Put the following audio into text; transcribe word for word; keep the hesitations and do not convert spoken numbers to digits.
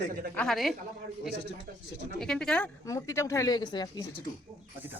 আহারে, এখান থেকে মূর্তিটা উঠাই লয়ে গেছে আর কি। Sixty two.